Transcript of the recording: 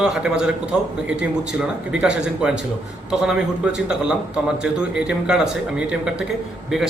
হাটে বাজারে কোথাও এটিএম বুথ ছিল না, বিকাশ এজেন্ট পয়েন্ট ছিল। তখন আমি হুট করে চিন্তা করলাম, তো আমার যেহেতু এটিএম কার্ড আছে, আমি এটিএম কার্ড থেকে বিকাশ।